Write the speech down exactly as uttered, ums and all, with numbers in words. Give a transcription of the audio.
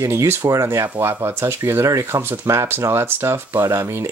Any use for it on the Apple iPod Touch because it already comes with maps and all that stuff, but I mean,